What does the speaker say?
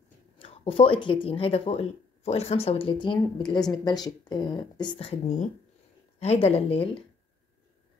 وفوق 30، هيدا فوق ال 35 لازم تبلشي تستخدميه. هيدا لليل.